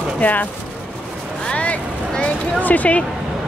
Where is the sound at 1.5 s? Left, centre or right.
Left.